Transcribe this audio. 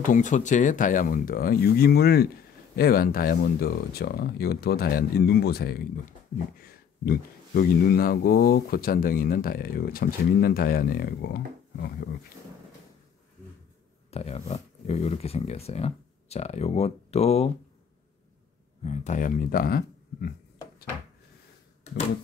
동초제의 다이아몬드, 유기물에 의한 다이아몬드죠. 이것도 다이아, 눈 보세요. 눈. 여기 눈하고 콧잔등이 있는 다이아. 이거 참 재밌는 다이아네요. 이거. 요렇게. 다이아가 요렇게 생겼어요. 자, 요것도 다이아입니다. 자, 요것도.